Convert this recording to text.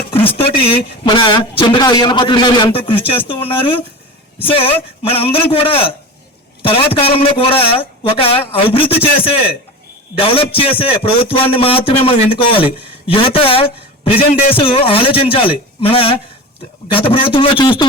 కృషితోటి మన చింతకాయల అయ్యన్నపాత్రుడు గారు ఎంతో కృషి చేస్తూ ఉన్నారు. సో మన అందరం కూడా తర్వాత కాలంలో కూడా ఒక అభివృద్ధి చేసే, డెవలప్ చేసే ప్రభుత్వాన్ని మాత్రమే మనం ఎన్నుకోవాలి. యువత ప్రజెంట్ డేస్ ఆలోచించాలి. మన గత ప్రభుత్వంలో చూస్తూ.